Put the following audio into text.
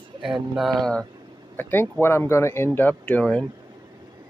And I think what I'm going to end up doing